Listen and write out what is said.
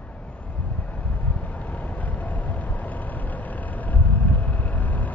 (no speech)